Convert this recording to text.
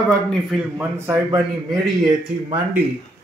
ભાગની ફિલ્મ મન સાહેબાની મેળીએથી માંડી.